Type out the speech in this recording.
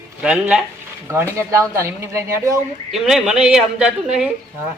Gun લે. ગણીને જ લાવું તાન, એમની લઈને હેડ્યો આવું હું. એમ નહીં, મને એ સમજાતું નહીં. હા.